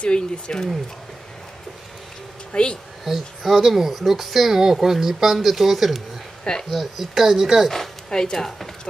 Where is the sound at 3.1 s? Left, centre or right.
Centre.